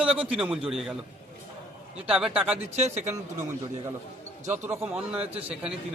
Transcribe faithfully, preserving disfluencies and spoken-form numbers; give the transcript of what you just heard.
দেখো তৃণমূল জড়িয়ে গেল, যে ট্যাবের টাকা দিচ্ছে সেখানে তৃণমূল জড়িয়ে গেল, যত রকম অন্যায় হচ্ছে সেখানে।